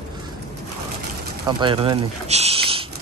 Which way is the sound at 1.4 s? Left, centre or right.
Centre.